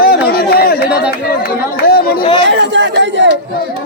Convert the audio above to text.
এটা।